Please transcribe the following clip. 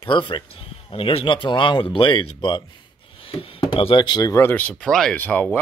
Perfect. I mean, there's nothing wrong with the blades, but I was actually rather surprised how well.